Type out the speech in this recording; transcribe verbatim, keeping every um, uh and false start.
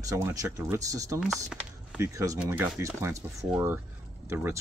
I wanna check the root systems because when we got these plants before, the roots